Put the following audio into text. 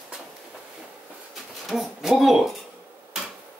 В углу.